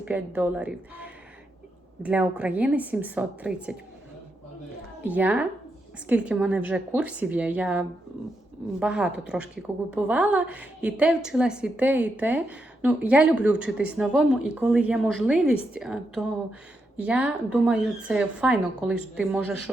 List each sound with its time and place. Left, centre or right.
0.0 s a woman's voice: centre
5.0 s a woman's voice: centre